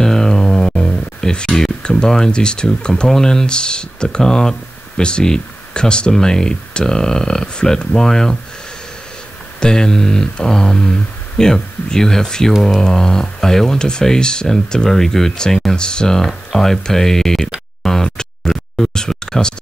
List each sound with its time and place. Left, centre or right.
0.0 s music: centre
1.5 s speech: centre
9.6 s speech: centre
17.8 s a sound: centre